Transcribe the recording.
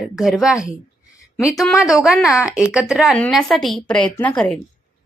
गर्व आहे. मी तुम्हा दोघांना एकत्र आणण्यासाठी प्रयत्न करेल.